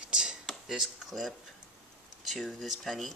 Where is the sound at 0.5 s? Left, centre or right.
Centre.